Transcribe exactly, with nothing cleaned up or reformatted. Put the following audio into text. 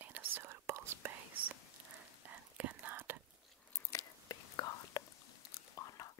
In a suitable space and cannot be caught or knocked.